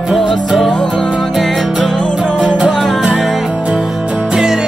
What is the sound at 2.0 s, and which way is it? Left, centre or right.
Music, centre.